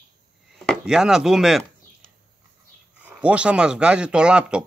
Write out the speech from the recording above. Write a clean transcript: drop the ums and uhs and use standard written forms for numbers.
Για να δούμε πόσα μας βγάζει το λάπτοπ.